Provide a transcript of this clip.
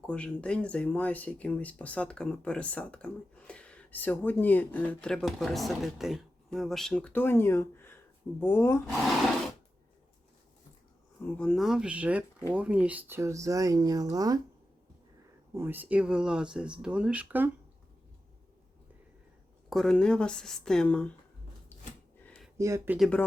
Кожен день займаюся якимись посадками, пересадками. Сьогодні треба пересадити Вашингтонію, бо вона вже повністю зайняла ось і вилазить з донишка коренева система. Я підібрала.